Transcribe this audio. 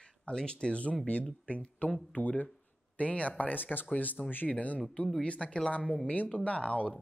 Além de ter zumbido, tem tontura, parece que as coisas estão girando, tudo isso naquele momento da aura.